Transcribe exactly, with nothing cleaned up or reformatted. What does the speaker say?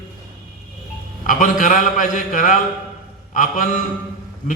आपण करायला पाहिजे, कराल आपण. मी.